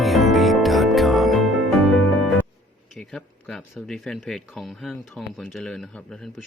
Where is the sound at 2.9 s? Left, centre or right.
Centre.